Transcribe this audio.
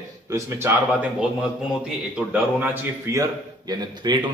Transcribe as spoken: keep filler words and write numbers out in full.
तो इसमें चार बातें बहुत महत्वपूर्ण होती है। एक तो डर होना चाहिए, फियर यानी थ्रेट।